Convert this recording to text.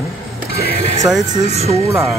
这一只出来。